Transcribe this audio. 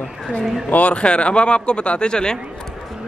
और खैर अब हम आपको बताते चलें।